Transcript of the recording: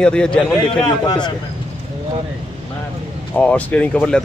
आती है, जेनुइन देखें व्हील कप इसके और steering cover leather.